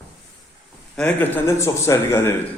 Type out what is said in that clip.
Həqiqətən də çox səliqəli evdir.